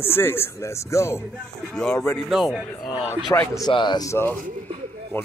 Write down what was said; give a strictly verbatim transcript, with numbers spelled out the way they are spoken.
Six, let's go. You already know, uh, tracker size, so.